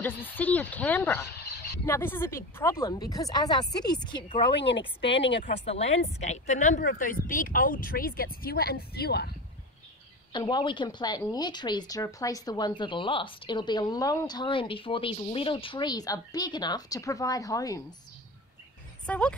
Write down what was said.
As the city of Canberra. Now this is a big problem because as our cities keep growing and expanding across the landscape, the number of those big old trees gets fewer and fewer. And while we can plant new trees to replace the ones that are lost, it'll be a long time before these little trees are big enough to provide homes. So what